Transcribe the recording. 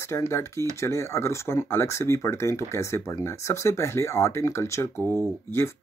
That कि चले अगर उसको हम अलग से भी पढ़ते हैं तो कैसे पढ़ना है। सबसे पहले art and culture को ये।